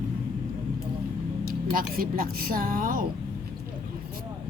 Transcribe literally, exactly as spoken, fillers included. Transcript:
หลักสิบหลักเช้า